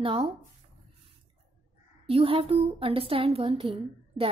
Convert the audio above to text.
Now you have to understand one thing, that